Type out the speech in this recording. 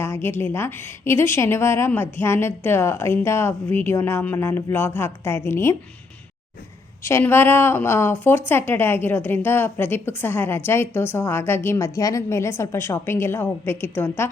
ಆಗಿರಲಿಲ್ಲ. ಇದು ಶನಿವಾರ ಮಧ್ಯಾಹ್ನದ ಇಂದ ವೀಡಿಯೋನ ನಾನು ವ್ಲಾಗ್ ಹಾಕ್ತಾಯಿದ್ದೀನಿ. ಶನಿವಾರ ಫೋರ್ತ್ ಸ್ಯಾಟರ್ಡೆ ಆಗಿರೋದ್ರಿಂದ ಪ್ರದೀಪಿಗೆ ಸಹ ರಜಾ ಇತ್ತು. ಸೊ ಹಾಗಾಗಿ ಮಧ್ಯಾಹ್ನದ ಮೇಲೆ ಸ್ವಲ್ಪ ಶಾಪಿಂಗ್ ಎಲ್ಲ ಹೋಗಬೇಕಿತ್ತು ಅಂತ.